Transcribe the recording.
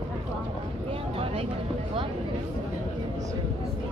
Ay, what?